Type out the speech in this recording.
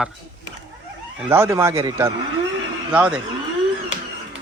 जाऊ दे मागे रिटर्न जाऊ दे.